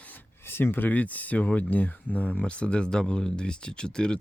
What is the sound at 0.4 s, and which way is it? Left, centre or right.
Speech, left.